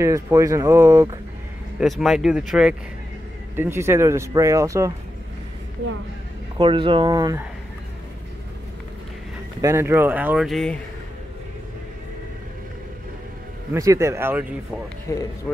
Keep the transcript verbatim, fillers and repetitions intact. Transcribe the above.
Poison oak. This might do the trick. Didn't you say there was a spray also? Yeah. Cortisone. Benadryl allergy. Let me see if they have allergy for kids. Where